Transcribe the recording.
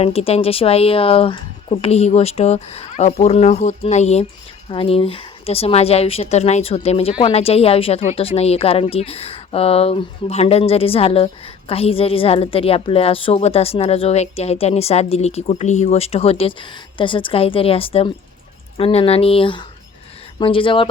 कारण की त्यांच्याशिवाय कुठलीही गोष्ट पूर्ण होत नाही आहे. आणि तसं माझ्या आयुष्यात तर नाहीच होते, म्हणजे कोणाच्याही आयुष्यात होतच नाही आहे. कारण की भांडण जरी झालं, काही जरी झालं, तरी आपल्या सोबत असणारा जो व्यक्ती आहे त्याने साथ दिली की कुठलीही गोष्ट होतेच. तसंच काहीतरी असतं. आणि म्हणजे जवळ.